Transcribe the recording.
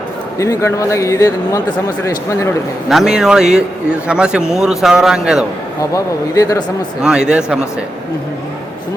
ನಿಮಗೆ ಕಂಡು ಬಂದಾಗ ಇದೇ ನಿಮ್ಮಂಥ ಸಮಸ್ಯೆ ಎಷ್ಟು ಮಂದಿ ನೋಡಿದ್ರಿ? ನಮಗೆ ನೋಡಿ ಈ ಸಮಸ್ಯೆ 3000 ಹಂಗೆ ಇದಾವೆ. ಅಬ್ಬಾ, ಇದೇ ಥರ ಸಮಸ್ಯೆ. ಹಾಂ, ಇದೇ ಸಮಸ್ಯೆ. ಹ್ಞೂ ಹ್ಞೂ.